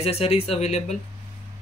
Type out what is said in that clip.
Accessories available.